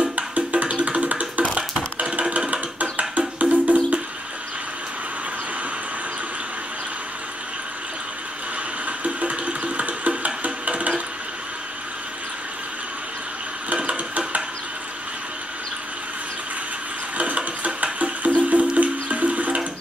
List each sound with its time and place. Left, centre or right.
0.0 s music: right
2.0 s music: right
8.8 s music: right
13.7 s a sound: right
17.9 s music: right